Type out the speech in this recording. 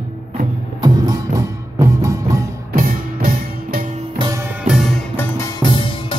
(no speech)